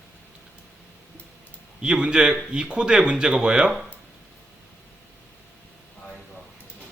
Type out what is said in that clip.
이게 문제, 이 코드의 문제가 뭐예요? i가 계속.